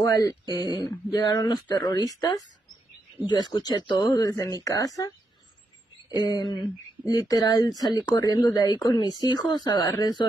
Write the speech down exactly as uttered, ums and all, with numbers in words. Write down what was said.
Igual eh, llegaron los terroristas, yo escuché todo desde mi casa. Eh, literal salí corriendo de ahí con mis hijos, agarré.